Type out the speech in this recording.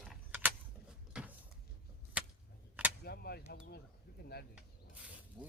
이게 한 마리 잡으면서 그렇게 난리.